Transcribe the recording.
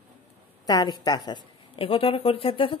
τα αριχτά σας. Εγώ τώρα, κορίτσια, δεν θα